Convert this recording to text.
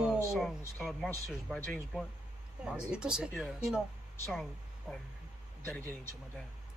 Song is called Monsters by James Blunt. Yeah, itu sih, Yeah, you know. Song dedicating to my dad.